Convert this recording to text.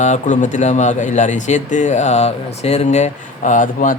குடும்பத்தில் எல்லாரையும் சேர்த்து சேருங்க. அது.